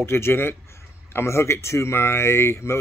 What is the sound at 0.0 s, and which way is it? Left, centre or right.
Speech, left.